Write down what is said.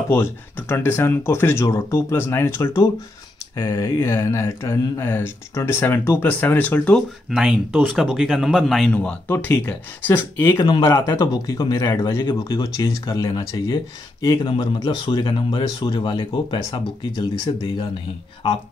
Suppose तो 27 को फिर जोड़ो, 2 + 9 equal to 27, 2 + 7 equal to 9, तो उसका बुकी का नंबर 9 हुआ, तो ठीक है। सिर्फ एक नंबर आता है तो बुकी को मेरा एडवाइस है कि बुकी को चेंज कर लेना चाहिए। एक नंबर मतलब सूर्य का नंबर है, सूर्य वाले को पैसा बुकी जल्दी से देगा नहीं। आप।